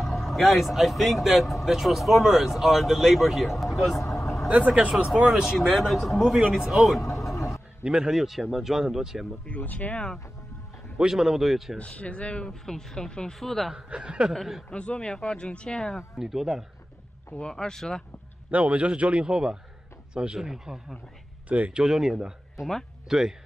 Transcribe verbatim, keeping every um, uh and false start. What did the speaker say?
Guys, I think that the transformers are the labor here because that's like a transformer machine, man. It's just moving on its own. 你们很有钱吗？赚很多钱吗？有钱啊！为什么那么多有钱？现在很很丰富的，能做棉花挣钱啊。你多大？我二十了。那我们就是九零后吧，算是。九零后，嗯。对，九九年的。我吗？对。